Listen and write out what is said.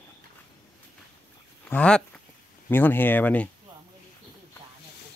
พาด มีฮอดแหบัดนี้